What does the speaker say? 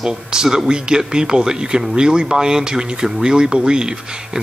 So that we get people that you can really buy into and you can really believe. And